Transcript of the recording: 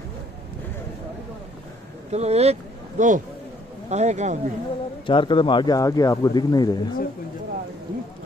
चलो एक दो आए कहाँ अभी? चार कदम आगे आगे, आपको दिख नहीं रहे।